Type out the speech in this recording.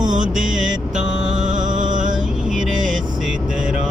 दे ताईं रे सिदरा।